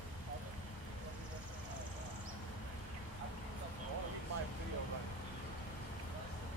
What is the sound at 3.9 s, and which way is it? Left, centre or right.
Vehicle, right.